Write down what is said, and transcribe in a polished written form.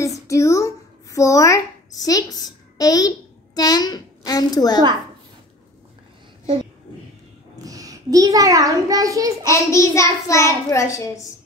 Is 2, 4, 6, 8, 10 and 12. So these are round brushes and these are flat brushes.